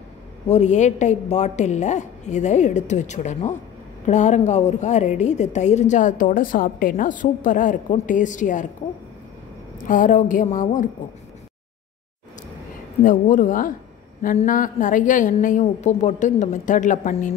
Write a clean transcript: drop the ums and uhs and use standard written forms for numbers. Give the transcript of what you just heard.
ஒரு ஏர்டைட் பாட்டிலில் இதை எடுத்து வச்சுடணும். கிடாரங்காய் ஊறுகாய் ரெடி. இது தயிர்ஞ்சாதத்தோடு சாப்பிட்டேன்னா சூப்பராக இருக்கும், டேஸ்டியாக இருக்கும், ஆரோக்கியமாகவும் இருக்கும். இந்த ஊறுகாய் நல்லா நிறைய எண்ணெயும் உப்பும் போட்டு இந்த மெத்தடில் பண்ணினா.